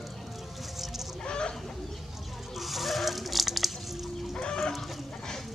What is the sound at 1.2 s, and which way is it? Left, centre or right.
Chicken, left.